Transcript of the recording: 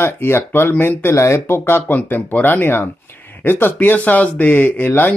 Y actualmente la época contemporánea. Estas piezas de el año.